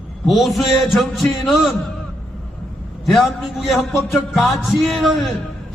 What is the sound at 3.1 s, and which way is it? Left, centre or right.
A man's voice, centre.